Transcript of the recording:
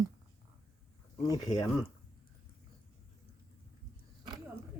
มีแผน